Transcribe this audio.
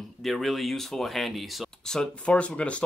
They're really useful and handy. So first we're going to start.